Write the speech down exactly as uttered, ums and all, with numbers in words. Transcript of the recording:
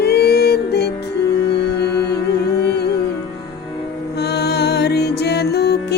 দেখি আর যেন।